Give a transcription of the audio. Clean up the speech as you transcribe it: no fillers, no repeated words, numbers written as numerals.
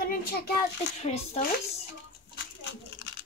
I'm gonna check out the crystals.